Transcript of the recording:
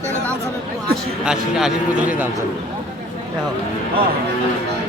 দাম 80 80 85 দাম চাবে। দেখো।